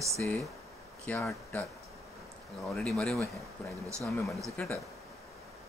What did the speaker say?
से क्या डर? अगर ऑलरेडी मरे हुए हैं पुरानी दुनिया से, हमें मरने से क्या डर?